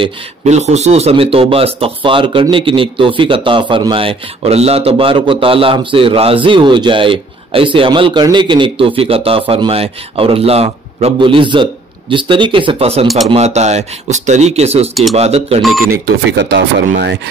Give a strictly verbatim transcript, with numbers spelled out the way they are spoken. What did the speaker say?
बिलखुसूस हमें तौबा इस्तग़फ़ार करने की नेक तौफीक अता फरमाए और अल्लाह तबारक व तआला हमसे राज़ी हो जाए, ऐसे अमल करने की नेक तौफीक अता फरमाए। और अल्लाह रब्बुल इज़्ज़त जिस तरीके से पसंद फरमाता है उस तरीके से उसकी इबादत करने की नेक तौफीक अता फरमाए।